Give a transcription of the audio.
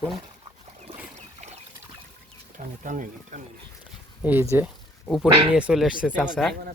এই যে উপরে নিয়ে চলে এসছে চাচা।